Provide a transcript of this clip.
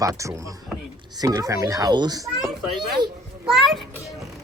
Bathroom, single family house.